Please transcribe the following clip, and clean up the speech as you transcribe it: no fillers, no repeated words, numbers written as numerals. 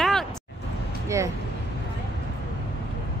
Out. Yeah.